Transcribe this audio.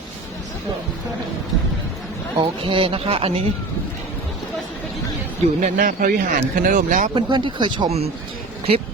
โอเคนะคะ อันนี้ อยู่ในหน้าพระวิหารคณรมแล้วเพื่อนๆที่เคยชม คลิป